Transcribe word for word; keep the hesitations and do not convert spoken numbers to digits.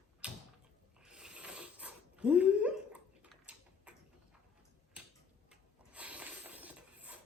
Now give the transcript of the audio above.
อืม